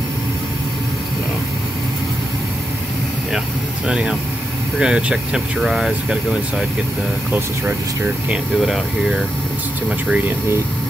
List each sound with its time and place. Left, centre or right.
3.8 s speech: centre
8.5 s speech: centre
9.8 s speech: centre